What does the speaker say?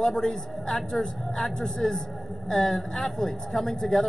Celebrities, actors, actresses, and athletes coming together.